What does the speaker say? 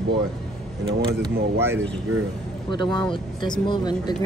Boy, and the ones that's more white is a girl. Well, the one that's moving, the green.